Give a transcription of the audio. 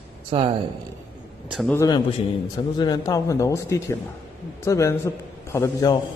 在成都这边不行，成都这边大部分都是地铁嘛，这边是跑的比较。